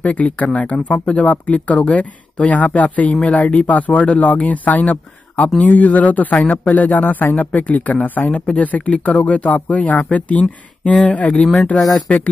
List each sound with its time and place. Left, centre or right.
0.0 s speech: left